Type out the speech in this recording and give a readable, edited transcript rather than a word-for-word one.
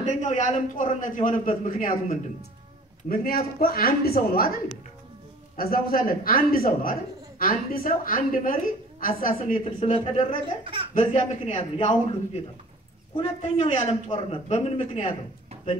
አንደኛው የዓለም ጦርነት የሆነበት ምክንያቱ ምንድን ነው? ምክንያቱ እኮ አንድ ሰው ነው አይደል? አስታውሳለሁ። አንድ ሰው ነው አይደል? አንድ ሰው፣ አንድ መሪ assassinated ስለተደረገ በዚያ ምክንያት ነው ያ ሁሉ ህዝብ የጠፋው። ሁለተኛው የዓለም ጦርነት በምን ምክንያት ነው?